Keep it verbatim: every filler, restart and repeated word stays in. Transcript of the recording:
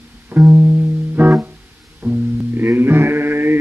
הנה.